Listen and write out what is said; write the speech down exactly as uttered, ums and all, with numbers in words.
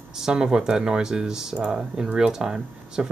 some of what that noise is uh, in real time. So for